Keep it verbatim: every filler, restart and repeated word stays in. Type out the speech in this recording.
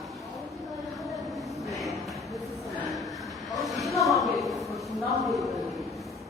Ama sizin ama beri, başından beri böyleyim.